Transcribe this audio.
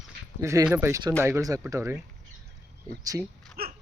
ಏನಪ್ಪ ಇಷ್ಟೊಂದು ನಾಯಿಗಳು ಸಾಕ್ಬಿಟ್ಟವ್ರೆ ಹೆಚ್ಚಿ.